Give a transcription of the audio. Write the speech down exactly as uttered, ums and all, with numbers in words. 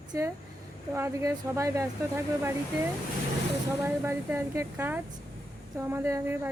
তো আজকে সবাই ব্যস্ত থাকবে বাড়িতে, তো সবাই বাড়িতে আজকে কাজ। তো আমাদের আজকে।